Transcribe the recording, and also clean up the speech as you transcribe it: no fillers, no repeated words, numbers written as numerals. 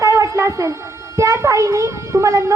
काय वाटलं असेल? त्याच आईनी तुम्हाला.